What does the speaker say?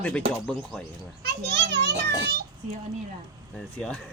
ได้ไปจอบเบิ่งข่อยนะ เสียวอันนี้ล่ะ เออเสีย